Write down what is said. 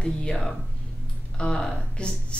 The because